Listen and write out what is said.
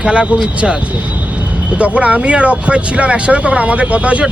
খেলার খুব ইচ্ছা আছে। তো তখন আমি আর অক্ষয় ছিলাম একসাথে, তখন আমাদের কথা হয়েছে।